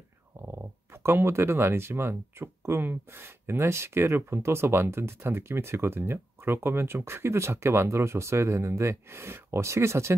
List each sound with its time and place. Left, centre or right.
0.5 s speech: right